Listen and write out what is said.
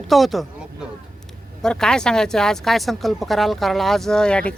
मुक्त होतं. मुक्त होतं. बरं, काय सांगायचं आज, काय संकल्प कराल आज या ठिकाणी?